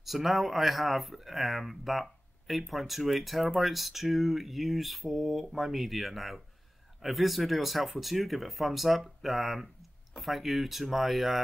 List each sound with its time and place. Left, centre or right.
0.0 s speech: centre